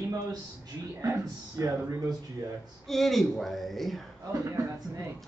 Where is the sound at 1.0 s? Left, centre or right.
Right.